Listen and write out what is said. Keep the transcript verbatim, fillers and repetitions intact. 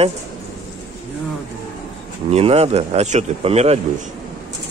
Не надо. Не надо? А что ты, помирать будешь?